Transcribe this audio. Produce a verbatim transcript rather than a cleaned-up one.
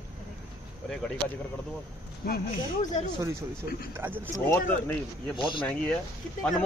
अरे घड़ी का जिक्र कर दूँ? जरूर जरूर। Sorry sorry sorry काजल। बहुत नहीं, ये बहुत महंगी है। कितने?